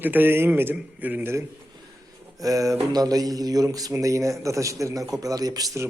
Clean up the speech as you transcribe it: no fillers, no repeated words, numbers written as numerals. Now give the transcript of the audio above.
Detaya inmedim ürünlerin. Bunlarla ilgili yorum kısmında yine datasheetlerinden kopyalar yapıştırırım.